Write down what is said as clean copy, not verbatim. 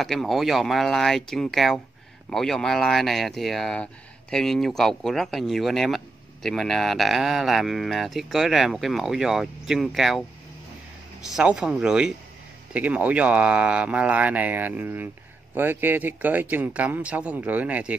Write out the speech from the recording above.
Cái mẫu giò Malai chân cao. Mẫu giò Malai này thì theo như nhu cầu của rất là nhiều anh em á, thì mình đã làm thiết kế ra một cái mẫu giò chân cao 6,5 phân. Thì cái mẫu giò Malai này với cái thiết kế chân cắm 6,5 phân này thì.